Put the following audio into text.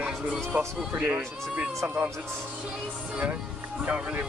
As little as possible, pretty much. It's a bit, sometimes it's, you know, you can't really